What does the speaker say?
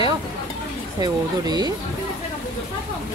새우 오돌이.